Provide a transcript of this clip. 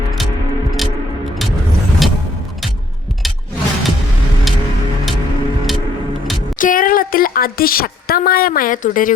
കേരളത്തിൽ അതിശക്തമായ മഴ തുടരുകയാണ്.